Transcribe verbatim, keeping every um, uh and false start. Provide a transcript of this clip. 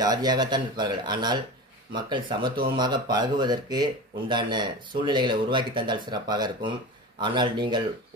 ஜாதியாகத்தான் இருப்பார்கள். ஆனால் மக்கள் சமத்துவமாக பழகுவதற்கு உண்டான சூழ்நிலைகளை உருவாக்கி தந்தால் சிறப்பாக இருக்கும். ஆனால் நீங்கள்.